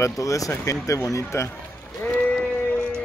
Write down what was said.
Para toda esa gente bonita.